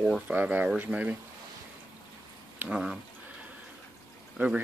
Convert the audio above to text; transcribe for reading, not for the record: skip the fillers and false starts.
4 or 5 hours maybe. Over